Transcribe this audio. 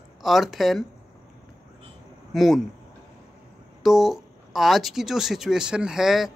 Earth and moon. तो आज की जो सिचुएशन है।